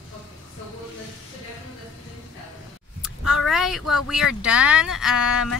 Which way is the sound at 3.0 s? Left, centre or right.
Centre.